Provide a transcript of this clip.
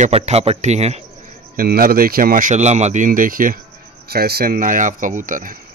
ये पट्ठा पट्टी हैं। ये नर देखिए माशाल्लाह, मदीन देखिए, कैसे नायाब कबूतर है।